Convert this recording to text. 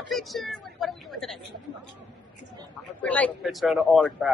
Picture. What are we doing today? We're like Picture and an autograph.